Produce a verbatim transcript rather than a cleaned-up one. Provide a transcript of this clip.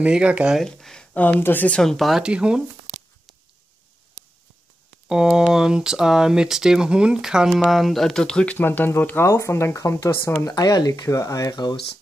Mega geil. Ähm, das ist so ein Partyhuhn. Und äh, mit dem Huhn kann man, äh, da drückt man dann wo drauf und dann kommt da so ein Eierlikör-Ei raus.